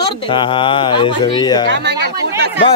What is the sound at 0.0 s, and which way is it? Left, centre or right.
A man's voice, centre.